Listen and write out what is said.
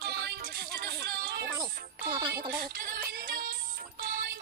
Point to the floor, to the window. Point.